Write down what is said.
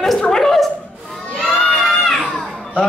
Mr. Wiggles? Yeah!